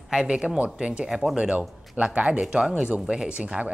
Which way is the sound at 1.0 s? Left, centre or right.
Centre.